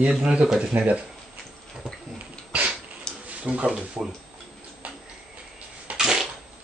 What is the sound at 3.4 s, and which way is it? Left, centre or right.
Speech, centre.